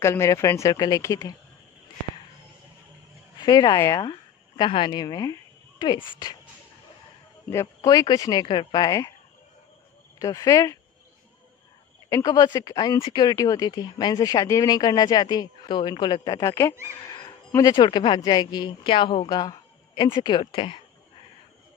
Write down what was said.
कल मेरा friend circle एक ही थे। फिर आया कहानी में ट्विस्ट, जब कोई कुछ नहीं कर पाए तो फिर इनको बहुत इनसिक्योरिटी होती थी। मैं इनसे शादी भी नहीं करना चाहती, तो इनको लगता था कि मुझे छोड़ के भाग जाएगी, क्या होगा, इनसिक्योर थे।